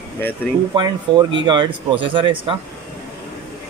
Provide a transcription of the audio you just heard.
बेहतरीन। 2.4 gigahertz processor है इसका।